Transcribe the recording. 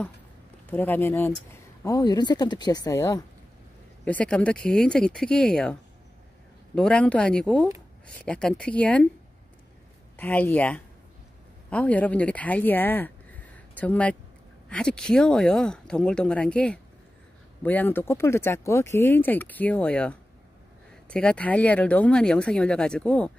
돌아가면은 이런 색감도 피었어요. 이 색감도 굉장히 특이해요. 노랑도 아니고 약간 특이한 달리아. 여러분 여기 달리아 정말 아주 귀여워요. 동글동글한 게 모양도 꽃볼도 작고 굉장히 귀여워요. 제가 달리아를 너무 많이 영상에 올려가지고.